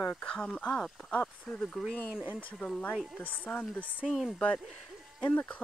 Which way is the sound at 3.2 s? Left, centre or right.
Left.